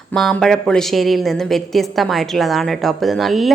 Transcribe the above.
മാമ്പഴ പുളിശ്ശേരിയിൽ നിന്നും വ്യത്യസ്തമായിട്ടുള്ളതാണ് കേട്ടോ. അപ്പോൾ ഇത് നല്ല